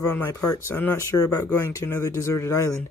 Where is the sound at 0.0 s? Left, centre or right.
Centre.